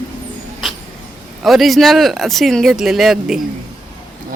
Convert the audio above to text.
Original scene घेतलेले अगदी.